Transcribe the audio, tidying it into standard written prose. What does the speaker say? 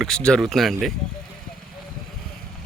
Works జరుగుతున్నాయండి.